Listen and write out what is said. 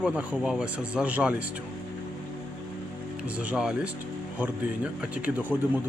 Вона ховалася за жалістю. За жалість, гординя, а тільки доходимо до